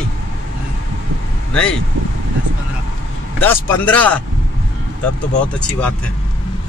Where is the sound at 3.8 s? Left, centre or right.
Centre.